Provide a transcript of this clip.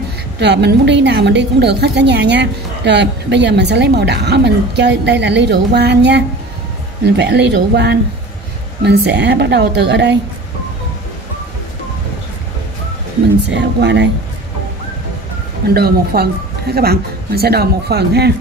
Rồi mình muốn đi nào mình đi cũng được hết cả nhà nha. Rồi bây giờ mình sẽ lấy màu đỏ mình chơi, đây là ly rượu vang nha. Mình vẽ ly rượu vang. Mình sẽ bắt đầu từ ở đây. Mình sẽ qua đây. Mình đồ một phần ha các bạn, mình sẽ đồ một phần ha.